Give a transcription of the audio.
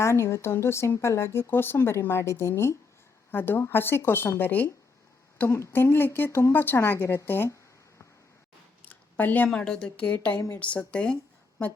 ನಾನಿವತ್ತೊಂದು ಸಿಂಪಲ್ಲಾಗಿ ಕೋಸಂಬರಿ ಮಾಡಿದ್ದೀನಿ. ಅದು ಹಸಿ ಕೋಸಂಬರಿ, ತಿನ್ನಲಿಕ್ಕೆ ತುಂಬ ಚೆನ್ನಾಗಿರುತ್ತೆ. ಪಲ್ಯ ಮಾಡೋದಕ್ಕೆ ಟೈಮ್ ಹಿಡಿಸುತ್ತೆ. ಮತ್ತು.